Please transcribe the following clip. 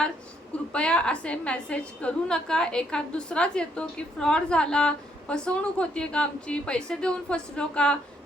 कृपया असे मेसेज करू नका. एखाद दुसराच येतो की फ्रॉड झाला, फसवणूक होतीये का आमची, पैसे देऊन फसलो का?